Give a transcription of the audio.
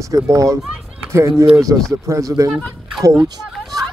Basketball, 10 years as the president, coach.